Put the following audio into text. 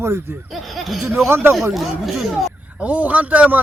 করিতে, বুঝছইন নি? ওখানটা কইলে, বুঝছইন নি? ওখানটা মানে।